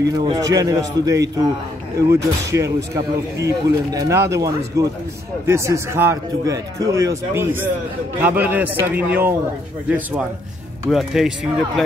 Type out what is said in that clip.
You know, was generous today to we just share with a couple of people, and another one is good. This is hard to get. Curious Beast, Cabernet Sauvignon. This one. We are tasting the place.